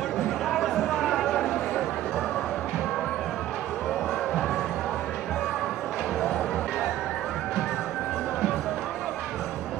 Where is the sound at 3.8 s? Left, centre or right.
Centre.